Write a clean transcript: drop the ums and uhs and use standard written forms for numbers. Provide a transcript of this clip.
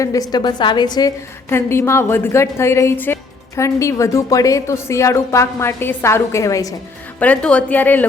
Disturbance આવે છે. ઠંડીમાં વધઘટ થઈ રહી છે. ઠંડી વધુ પડે તો શિયાળુ પાક માટે સારું કહેવાય છે, પરંતુ અત્યારે.